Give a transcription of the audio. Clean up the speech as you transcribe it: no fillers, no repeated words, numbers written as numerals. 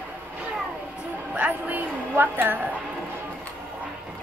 Actually, what the?